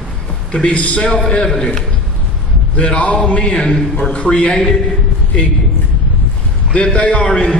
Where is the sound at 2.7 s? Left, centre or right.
Left.